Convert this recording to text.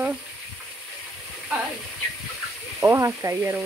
Ay. Hojas cayeron.